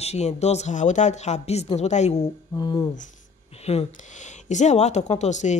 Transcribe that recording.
She endorse her, whether her business, whether e go move. He say our actor come talk say.